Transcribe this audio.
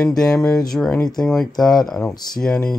Damage or anything like that. I don't see any.